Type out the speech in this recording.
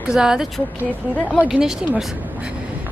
Güzeldi, çok keyifliydi ama güneş değil mi orası?